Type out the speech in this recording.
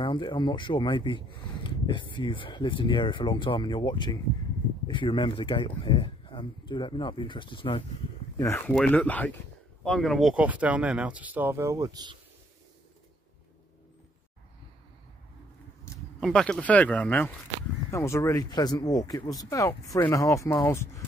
Around it, I'm not sure. Maybe if you've lived in the area for a long time and you're watching, if you remember the gate on here, do let me know. I'd be interested to know, you know, what it looked like. I'm going to walk off down there now to Starvale Woods. I'm back at the fairground now. That was a really pleasant walk. It was about 3.5 miles.